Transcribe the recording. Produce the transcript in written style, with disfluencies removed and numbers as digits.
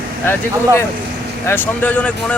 যেগুলোকে সন্দেহজনক মনে।